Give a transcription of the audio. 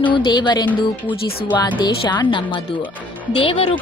ದೇವರೆಂದು ಪೂಜಿಸುವ ದೇಶ ನಮ್ಮದು. ದೇವರು.